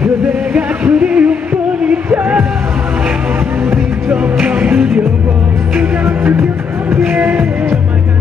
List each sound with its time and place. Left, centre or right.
0.0 s music: right
4.4 s music: right
6.0 s music: right
7.1 s music: right